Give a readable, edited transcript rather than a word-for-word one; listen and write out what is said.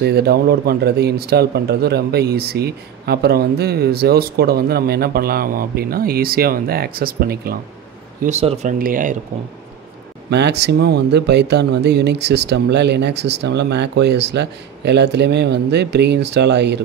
இதை டவுன்லோட் பண்ணுறது, இன்ஸ்டால் பண்ணுறது ரொம்ப ஈஸி. அப்புறம் வந்து சோர்ஸ் கோடை வந்து நம்ம என்ன பண்ணலாம் அப்படின்னா ஈஸியாக வந்து ஆக்சஸ் பண்ணிக்கலாம், யூசர் ஃப்ரெண்ட்லியாக இருக்கும். மேக்ஸிமம் வந்து பைத்தான் வந்து யூனிக்ஸ் சிஸ்டமில், லினக்ஸ் சிஸ்டமில், மேக் ஓஎஸில் எல்லாத்துலேயுமே வந்து ப்ரீ இன்ஸ்டால் ஆகிருக்கும்.